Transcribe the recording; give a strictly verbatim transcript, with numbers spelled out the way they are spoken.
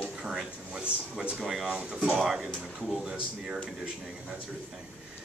Current and what's, what's going on with the fog and the coolness and the air conditioning and that sort of thing.